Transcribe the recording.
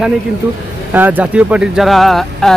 এখানে কিন্তু জাতীয় পার্টির যারা